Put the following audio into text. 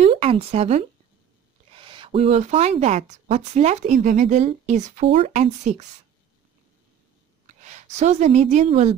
2 and 7, we will find that what's left in the middle is 4 and 6. So the median will